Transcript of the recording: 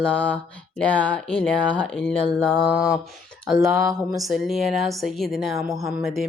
ലാ ഇലാഹ ഇല്ലല്ലാഹ്. അല്ലാഹുമ്മ സല്ലി അലാ സയ്യിദിനാ മുഹമ്മദ്.